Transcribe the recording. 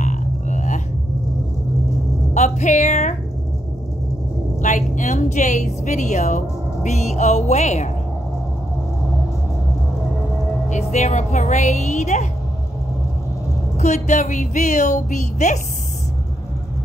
A pair like MJ's video, be aware. Is there a parade? Could the reveal be this?